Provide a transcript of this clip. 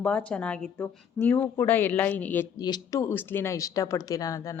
ಚೆನ್ನಾಗಿತ್ತು. ನೀವು ಕೂಡ ಎಲ್ಲ ಎಷ್ಟು ಉಸ್ಲಿನ ಇಷ್ಟಪಡ್ತೀರ ಅನ್ನೋದನ್ನು.